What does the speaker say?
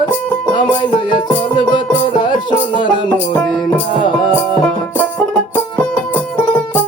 আমায় লইয়া চল গো তোরা সোনার মদিনা।